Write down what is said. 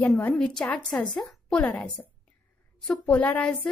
N1, which acts as a polarizer. So polarizer